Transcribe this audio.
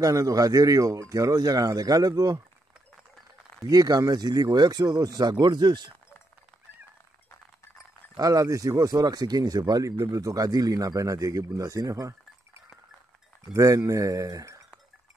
Έκανε το χατήριο καιρός για κανένα δεκάλεπτο. Βγήκαμε έτσι λίγο έξω εδώ στις αγκόρτσες. Αλλά δυστυχώς τώρα ξεκίνησε πάλι. Βλέπετε το καντήλι είναι απέναντι εκεί που είναι τα σύννεφα. Δεν.